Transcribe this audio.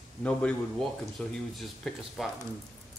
Nobody would walk him, so he would just pick a spot and.